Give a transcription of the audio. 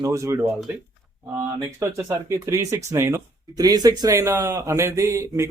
నూజివీడు వాళ్ళది. నెక్స్ట్ వచ్చేసరికి 369. 369 అనేది మీకు.